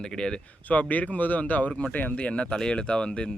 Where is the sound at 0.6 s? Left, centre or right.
Left.